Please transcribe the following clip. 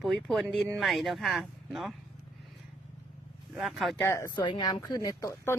ปุ๋ยพรวนดินใหม่แล้วค่ะเนาะ ว่าเขาจะสวยงามขึ้นในต้น